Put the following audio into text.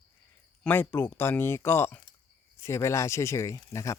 ไม่ปลูกตอนนี้ก็ เสียเวลาเฉยๆนะครับ